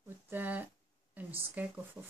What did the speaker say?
Og det ønsker jeg å få.